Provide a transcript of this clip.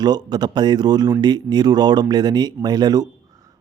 గత 15 రోజుల నుండి నీరు రావడం లేదని మహిళలు.